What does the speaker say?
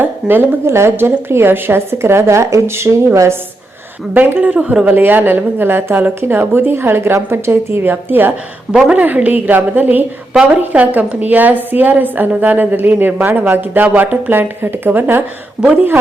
ನೆಲಮಂಗಲ ಜನಪ್ರಿಯ ಶಾಸಕರಾದ ಎನ್ ಶ್ರೀನಿವಾಸ್. ಬೆಂಗಳೂರು ಹೊರವಲಯ ನೆಲಮಂಗಲ ತಾಲೂಕಿನ ಬೂದಿಹಾಳ್ ಗ್ರಾಮ ಪಂಚಾಯಿತಿ ವ್ಯಾಪ್ತಿಯ ಬೊಮ್ಮನಹಳ್ಳಿ ಗ್ರಾಮದಲ್ಲಿ ಪವರಿಕಾ ಕಂಪನಿಯ ಸಿಆರ್ಎಸ್ ಅನುದಾನದಲ್ಲಿ ನಿರ್ಮಾಣವಾಗಿದ್ದ ವಾಟರ್ ಪ್ಲಾಂಟ್ ಘಟಕವನ್ನು ಬೂದಿಹಾಳ್.